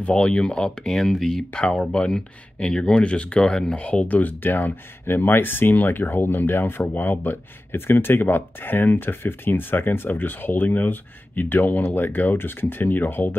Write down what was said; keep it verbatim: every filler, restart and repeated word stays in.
Volume up and the power button, and you're going to just go ahead and hold those down. And it might seem like you're holding them down for a while, but it's gonna take about ten to fifteen seconds of just holding those. You don't wanna let go, just continue to hold